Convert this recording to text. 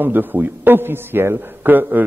De fouilles officielles que